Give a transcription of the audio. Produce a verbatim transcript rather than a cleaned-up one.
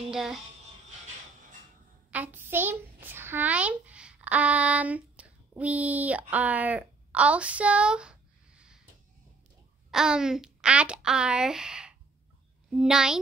uh, at the same time, um, we are also um, at our ninth.